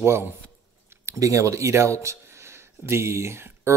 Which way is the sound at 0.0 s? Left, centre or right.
Right.